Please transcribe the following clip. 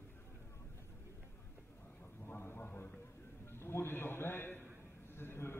On va pouvoir avoir trop désormais cette.